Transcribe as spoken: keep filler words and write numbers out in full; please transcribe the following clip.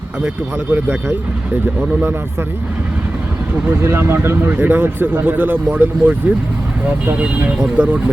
আমি একটু ভালো করে দেখাই। এই যে অনন্যা নার্সারি, উপজেলা মডেল মসজিদ। এটা হচ্ছে উপজেলা মডেল মসজিদ, of the road. Of the road.